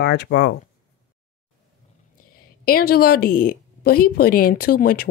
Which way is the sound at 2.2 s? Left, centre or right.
Left.